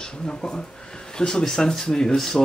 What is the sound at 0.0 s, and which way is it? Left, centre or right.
Speech, centre.